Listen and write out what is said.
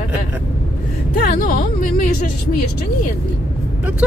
Ta, no, my jeszcze żeśmy jeszcze nie jedli. No co?